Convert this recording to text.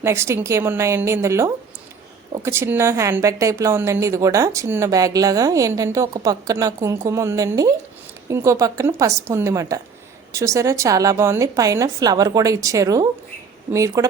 Next ఇంకేమున్నాయండి ఇందులో? ఒక చిన్న హ్యాండ్ బ్యాగ్ టైప్లో ఉందండి. ఇది కూడా చిన్న బ్యాగ్ లాగా. ఏంటంటే ఒక పక్కన కుంకుమ ఉందండి, ఇంకో పక్కన పసుపు ఉంది అన్నమాట. చూసారా, చాలా బాగుంది. పైన ఫ్లవర్ కూడా ఇచ్చారు. మీరు కూడా.